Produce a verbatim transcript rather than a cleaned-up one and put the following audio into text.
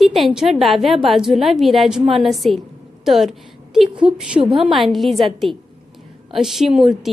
ती त्यांच्या डाव्या बाजूला विराजमान असेल तर ती खूप शुभ मानली जाते. अशी मूर्ती.